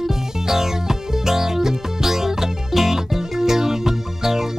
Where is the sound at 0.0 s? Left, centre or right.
Centre.